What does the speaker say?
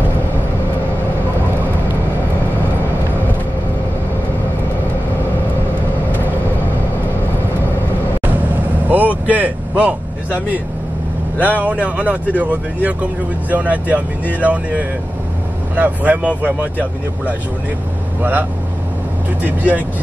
Ok, bon, les amis, là on est en train de revenir. Comme je vous disais, on a terminé. Là, on a vraiment, vraiment terminé pour la journée. Voilà, tout est bien qui.